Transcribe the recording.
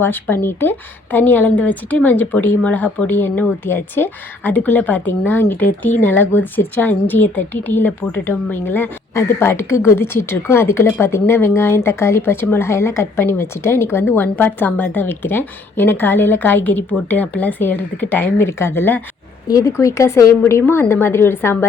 Wash பண்ணிவிட்டு தண்ணி அளந்து வச்சுட்டு மஞ்சள் பொடி, மிளகா பொடி, எண்ணெய் ஊற்றியாச்சு. அதுக்குள்ளே பார்த்திங்கன்னா அங்கிட்டு டீ நல்லா கொதிச்சிருச்சா, இஞ்சியை தட்டி டீயில் போட்டுட்டோம் வைங்களேன், அது பாட்டுக்கு கொதிச்சிட்ருக்கும். அதுக்குள்ளே பார்த்திங்கன்னா வெங்காயம், தக்காளி, பச்சை மிளகாயெல்லாம் கட் பண்ணி வச்சுட்டேன். இன்றைக்கி வந்து ஒன் பார்ட் சாம்பார் தான் வைக்கிறேன். ஏன்னா காலையில் காய்கறி போட்டு அப்படிலாம் செய்கிறதுக்கு டைம் இருக்காதுல்ல. எது குயிக்காக செய்ய முடியுமோ அந்த மாதிரி ஒரு சாம்பார்.